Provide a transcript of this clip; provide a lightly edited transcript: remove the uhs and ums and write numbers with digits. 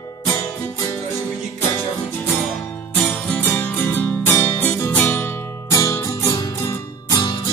Turashima igikari cya.